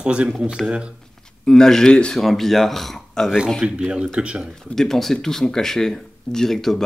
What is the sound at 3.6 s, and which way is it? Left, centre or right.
Speech, centre.